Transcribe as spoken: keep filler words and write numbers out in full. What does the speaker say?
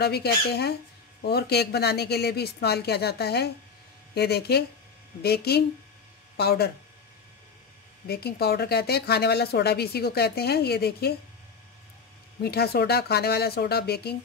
भी कहते हैं और केक बनाने के लिए भी इस्तेमाल किया जाता है। ये देखिए baking powder, baking powder कहते हैं, खाने वाला सोडा भी इसी को कहते हैं। ये देखिए मीठा सोडा, खाने वाला सोडा, बेकिंग।